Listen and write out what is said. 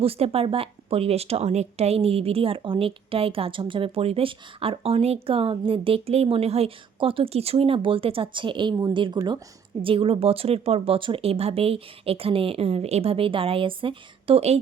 বুঝতে পারবা পরিবেশটা অনেকটাই নিরিবিলি আর অনেকটাই গা ঝমঝমে পরিবেশ। আর অনেক দেখলেই মনে হয় কত কিছুই না বলতে চাচ্ছে এই মন্দিরগুলো, যেগুলো বছরের পর বছর এভাবেই এখানে এভাবেই দাঁড়ায় আছে। তো এই।